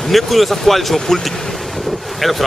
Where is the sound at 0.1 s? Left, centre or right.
Centre.